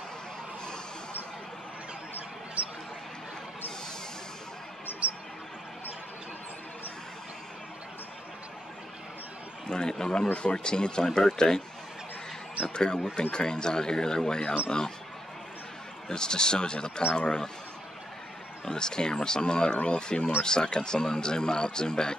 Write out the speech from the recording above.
Right, November 14th, my birthday. A pair of whooping cranes out here. They're way out though. This just shows you the power of this camera. So I'm gonna let it roll a few more seconds and then zoom out, zoom back.